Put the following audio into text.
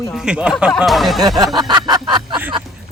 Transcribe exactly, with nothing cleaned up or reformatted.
บ่